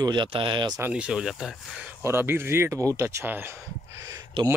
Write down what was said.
हो जाता है, आसानी से हो जाता है। और अभी रेट बहुत अच्छा है। तो मैं।